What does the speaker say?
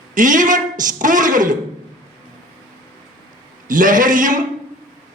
Even സ്കൂളുകളിലും ലഹരിയും.